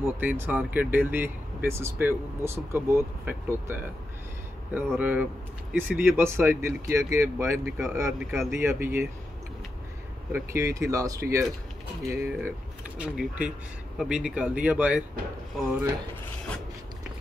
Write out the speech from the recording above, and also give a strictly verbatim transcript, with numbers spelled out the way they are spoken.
होते हैं इंसान के डेली बेसिस पे, मौसम का बहुत इफेक्ट होता है। और इसीलिए बस आज दिल किया कि बाहर निकाल निकाल दी। अभी ये रखी हुई थी लास्ट ईयर ये अंगीठी, अभी निकाल दिया बाहर और।